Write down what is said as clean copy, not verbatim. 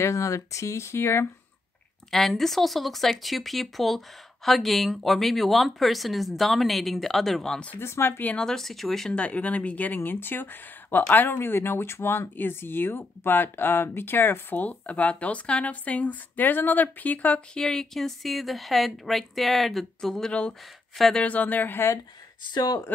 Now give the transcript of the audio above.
There's another T here. And this also looks like two people hugging, or maybe one person is dominating the other one. So this might be another situation that you're going to be getting into. Well, I don't really know which one is you, but be careful about those kind of things. There's another peacock here. You can see the head right there, the little feathers on their head. So